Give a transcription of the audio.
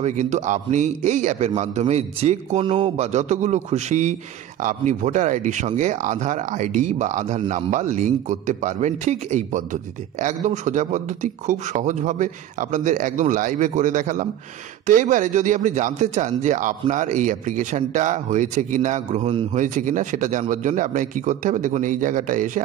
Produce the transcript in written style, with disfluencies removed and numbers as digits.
কিন্তু আপনি এই অ্যাপের মাধ্যমে যে কোনো বা যতগুলো খুশি আপনি ভোটার আইডির সঙ্গে আধার আইডি বা আধার নাম্বার লিঙ্ক করতে পারবেন ঠিক এই পদ্ধতিতে। একদম সোজা পদ্ধতি, খুব সহজভাবে আপনাদের একদম লাইভে করে দেখালাম। তো এইবারে যদি আপনি জানতে চান যে আপনার এই অ্যাপ্লিকেশানটা হয়েছে কি না, গ্রহণ হয়েছে কি না, সেটা জানবার জন্য আপনাকে কী করতে হবে, দেখুন এই জায়গাটায় এসে।